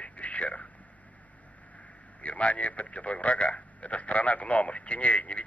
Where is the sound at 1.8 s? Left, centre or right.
Left.